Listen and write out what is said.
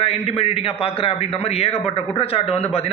இன்டிமேட்டிங்காக பார்க்குற அப்படின்ற மாதிரி ஏகப்பட்ட குற்றச்சாட்டு வந்து பார்த்தீங்கன்னா.